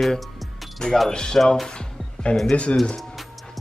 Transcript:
They got a shelf, and then this is